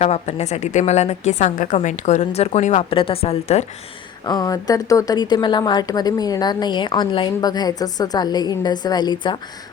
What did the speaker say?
वापरण्यासाठी, ते मला नक्की सांगा कमेंट करून, जर कोणी वापरत असाल तर. तर तो तर इथे मला मार्टमध्ये मिळणार नाही आहे, ऑनलाईन बघायचं असं चाललं आहे इंडस व्हॅलीचा.